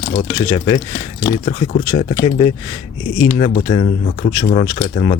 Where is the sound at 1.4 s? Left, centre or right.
Left.